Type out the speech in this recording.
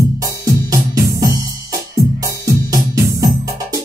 (no speech)